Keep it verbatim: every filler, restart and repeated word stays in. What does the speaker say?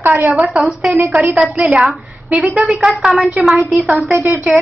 कार्य व संस्थेने करीत असलेल्या विविध विकास कामांची माहिती संस्थेचे.